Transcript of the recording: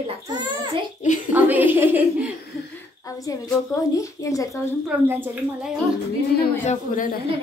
लाग्छ भनेर चाहिँ अब चाहिँ हामी गएको नि। यहाँ चलाउँछु, पुऱ्याउनु जान्छ अरे मलाई हो। पुरा।